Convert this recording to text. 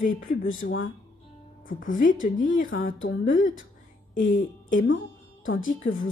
Plus besoin. Vous pouvez tenir un ton neutre et aimant tandis que vous